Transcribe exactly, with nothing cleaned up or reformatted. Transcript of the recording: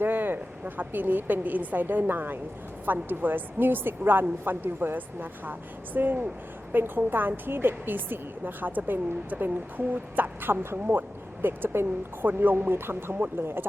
นะคะปีนี้เป็น The Insider ไนน์ Funtiverse Music Run Funtiverse นะคะซึ่งเป็นโครงการที่เด็กปี สี่ นะคะจะเป็นจะเป็นผู้จัดทำทั้งหมด เด็กจะเป็นคนลงมือทำทั้งหมดเลยอาจารย์